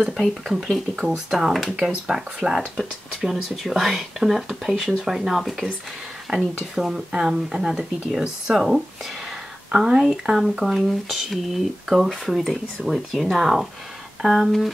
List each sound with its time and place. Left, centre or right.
0.2 s speech: centre
6.3 s speech: centre